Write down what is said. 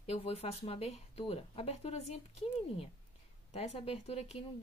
Eu vou e faço uma abertura, aberturazinha pequenininha, tá? Essa abertura aqui não.